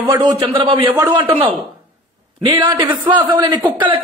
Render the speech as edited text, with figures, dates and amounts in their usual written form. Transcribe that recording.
ఎవడు, చంద్రబాబు ఎవడు అంటున్నావు. నీలాంటి విశ్వాసం లేని కుక్కలకి.